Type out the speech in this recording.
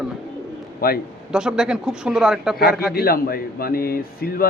ভাই। দর্শক দেখেন খুব সুন্দর আরেকটা পেয়ার খাকি দিলাম ভাই, মানে সিলভার।